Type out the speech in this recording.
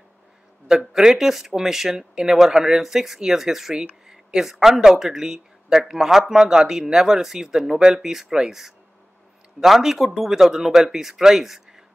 The greatest omission in our 106 years history is undoubtedly that Mahatma Gandhi never received the Nobel Peace Prize. Gandhi could do without the Nobel Peace Prize.